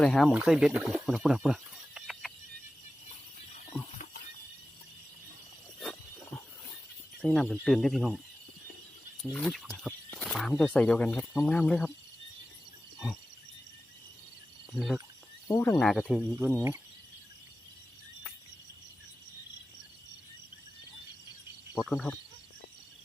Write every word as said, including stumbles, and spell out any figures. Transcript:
ไปหาหมองไส้เบ็ดอีกพุ่นนะพุ่นนะพุ่นนะ ใส่น้ำตื่นๆได้อพี่น้อง อุ้ยพุ่นนะครับปลามันจะใส่เดียวกันครับงามๆเลยครับ เลิกโอ้ทางหนากระเทอีกวันนี้ ปลดกันครับ